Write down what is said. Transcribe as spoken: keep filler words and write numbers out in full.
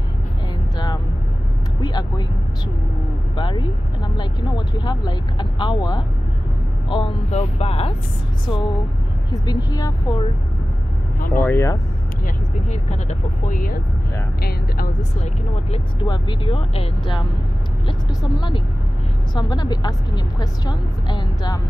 And um, we are going to Barrie, and I'm like, you know what, we have like an hour on the bus. So he's been here for how long? Four years. Yeah, he's been here in Canada for four years. Yeah. And I was just like, you know what, let's do a video and um, let's do some learning. So I'm gonna be asking him questions and um,